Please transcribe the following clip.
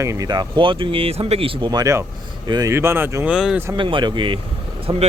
입니다. 고하중이 325마력, 이거는 일반 하중은 300마력이.